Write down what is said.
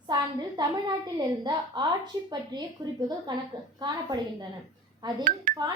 சான்றில் தமிழ்நாட்டில் இருந்த ஆட்சி பற்றிய குறிப்புகள் காணப்படுகின்றன. அதில்.